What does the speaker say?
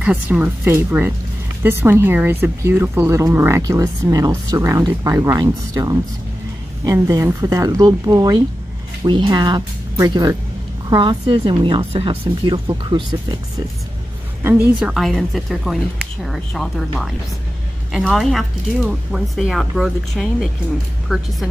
Customer favorite. This one here is a beautiful little miraculous medal surrounded by rhinestones. And then for that little boy, we have regular crosses, and we also have some beautiful crucifixes. And these are items that they're going to cherish all their lives. And all they have to do, once they outgrow the chain, they can purchase